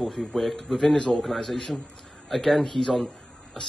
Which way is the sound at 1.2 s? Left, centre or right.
Centre.